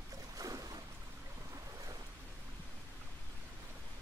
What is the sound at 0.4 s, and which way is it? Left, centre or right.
Boat, right.